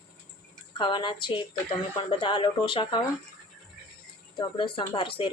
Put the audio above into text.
ખાવાના છે. તો તમે પણ બધા આલો ઢોસા ખાવા. તો આપણો સંભાર છે.